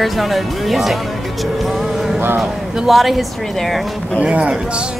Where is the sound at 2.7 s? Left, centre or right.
Centre.